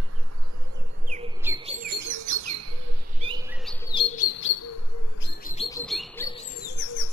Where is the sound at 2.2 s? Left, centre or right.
Right.